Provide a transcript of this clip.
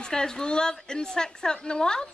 These guys love insects out in the wild.